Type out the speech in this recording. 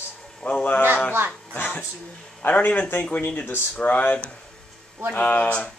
Well, Not black coffee. I don't even think we need to describe What is.